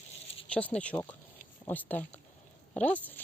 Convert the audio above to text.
Часничок. Ось так. Раз.